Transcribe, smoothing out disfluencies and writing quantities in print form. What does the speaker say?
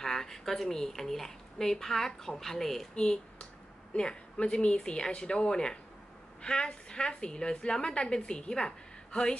คะก็จะมีอันนี้แหละ ใน part ของ palette มี เนี่ย มันจะมีสีอายแชโดว์เนี่ย ห้าสีเลย แล้วมันดันเป็นสีที่แบบ เฮ้ย